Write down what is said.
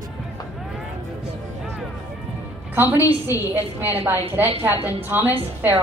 Company C is commanded by Cadet Captain Thomas Farrell.